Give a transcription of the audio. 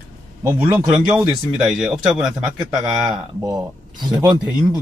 뭐 물론 그런 경우도 있습니다. 이제 업자분한테 맡겼다가 뭐 두세 번 대인.